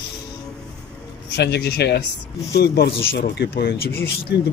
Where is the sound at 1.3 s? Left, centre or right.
Left.